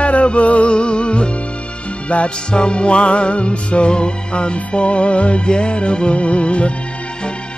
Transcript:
That someone so unforgettable.